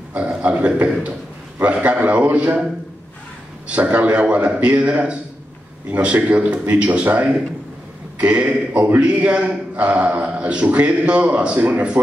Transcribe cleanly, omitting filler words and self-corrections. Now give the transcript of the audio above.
Al respecto. Rascar la olla, sacarle agua a las piedras, y no sé qué otros dichos hay, que obligan al sujeto a hacer un esfuerzo.